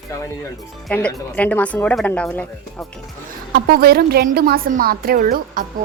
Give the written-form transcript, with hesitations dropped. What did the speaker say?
2 മാസം കൂടെ ഇവിടെ ഉണ്ടാവും അല്ലേ? ഓക്കെ. അപ്പോൾ വെറും 2 മാസം മാത്രമേ ഉള്ളൂ. അപ്പോൾ